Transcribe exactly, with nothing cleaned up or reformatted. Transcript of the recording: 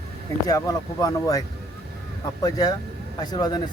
यांचे आम्हाला खूप अनुभव आहेत. आप्पाच्या आशीर्वादाने.